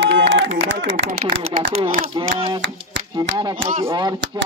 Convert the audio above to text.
Fielder के ऊपर से जाते हुए गेंद सीमा रेखा की ओर।